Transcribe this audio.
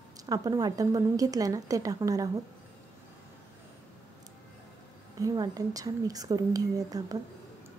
आपण वाटण बनवून घेतलं आहे ना, ते टाकणार आहोत. हे वाटण छान मिक्स करून घेऊयात आपण.